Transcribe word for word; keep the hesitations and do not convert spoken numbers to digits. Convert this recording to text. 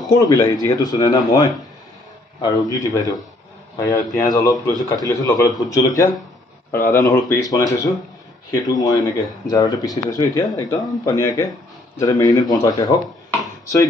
সৰু বিলাহী, যিহেতু চুনেনা মই আৰু বিউটি বাইদেউ। আৰু ইয়াৰ পিঁয়াজ অলপ লৈছোঁ, কাটি লৈছোঁ, লগতে ভোট জলকীয়া আৰু আদা নহৰু পেষ্ট বনাই থৈছোঁ। সেইটো মই এনেকৈ জাৰতে পিচি থৈছোঁ এতিয়া একদম পানীয়াকৈ, যাতে মেৰিনেট মজাকৈ হওক। চ'।